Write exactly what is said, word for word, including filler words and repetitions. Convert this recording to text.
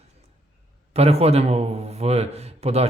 Переходимо в подачу.